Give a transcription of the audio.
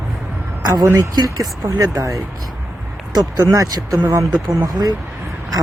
А вони тільки споглядають. Тобто, начебто ми вам допомогли, а